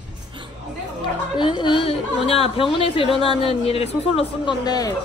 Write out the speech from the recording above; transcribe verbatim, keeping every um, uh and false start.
으, 으, 뭐냐, 병원에서 일어나는 일을 소설로 쓴 건데.